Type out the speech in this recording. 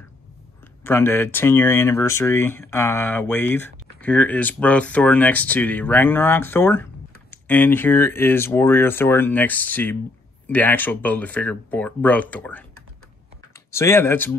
From the 10-year anniversary wave. Here is Brothor next to the Ragnarok Thor. And here is Warrior Thor next to the actual Build-A-Figure Brothor. So yeah, that's